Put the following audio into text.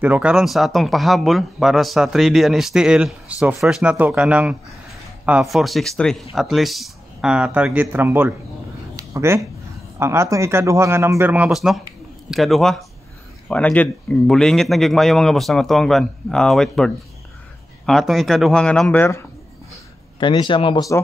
Pero karon sa atong pahabol para sa 3D and STL, so first na to kanang 463 at least target rumble. Okay? Ang atong ikaduha nga number mga boss, no? Ikaduha. Wa na gyud bulingit na gyud mayo mga boss ang atong whiteboard. Ang atong ikaduha nga number kani siya mga boss, oh.